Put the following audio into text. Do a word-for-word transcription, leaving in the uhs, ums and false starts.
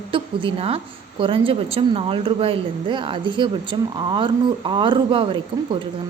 புதினா குறைஞ்சபட்சம் நாலு ரூபாயிலேருந்து அதிகபட்சம் ஆறுநூ ஆறு ரூபாய் வரைக்கும் போட்டிருக்காங்க.